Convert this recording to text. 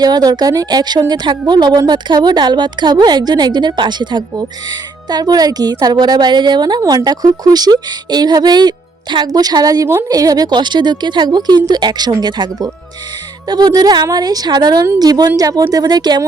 যাওয়ার দরকার নেই, একসঙ্গে থাকবো, লবণ ভাত খাবো, ডাল ভাত খাবো, একজন একজনের পাশে থাকবো। তারপর আর কি, তারপর আর বাইরে যাবো না। মনটা খুব খুশি। এইভাবেই থাকবো সারা জীবন, এইভাবে কষ্টে দুঃখে থাকবো, কিন্তু একসঙ্গে থাকবো। তো বন্ধুরা, আমার এই সাধারণ জীবনযাপন তোমাদের কেমন